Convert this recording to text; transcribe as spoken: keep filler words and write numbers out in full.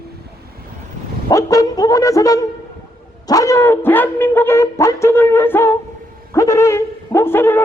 어떤 부분에서든 자유 대한민국의 발전을 위해서 그들이 목소리를.